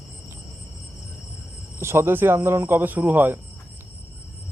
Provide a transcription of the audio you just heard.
স্বদেশী আন্দোলন কবে শুরু হয়?